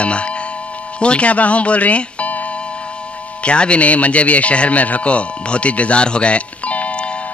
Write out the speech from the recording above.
वो क्या बाहों बोल रही हैं? क्या भी नहीं, मंजे भी ये शहर में रखो बहुत ही बेजार हो गए।